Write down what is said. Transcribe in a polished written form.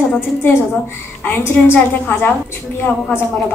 텐트에서도 아임 챌린지 할 때 가장 준비하고 가장.